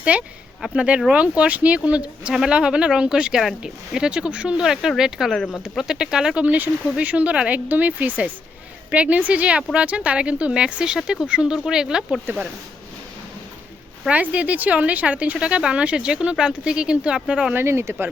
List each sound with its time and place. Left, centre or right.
0.0 s speech: right
4.6 s speech: centre
5.3 s speech: centre
5.6 s speech: centre
6.3 s speech: right
14.1 s speech: right
17.7 s speech: right